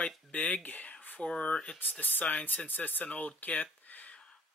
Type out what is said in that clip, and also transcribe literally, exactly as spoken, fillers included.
Quite big for its design since it's an old kit.